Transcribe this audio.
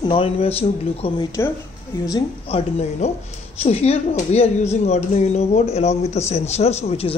Non-invasive glucometer using Arduino Uno. So here we are using Arduino Uno board along with a sensor, so which is